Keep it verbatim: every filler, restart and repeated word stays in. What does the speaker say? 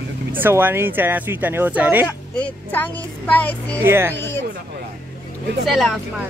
So one inside and sweet on the outside, so, eh? It tangy, spicy, yeah. Sweet. Sell off, man.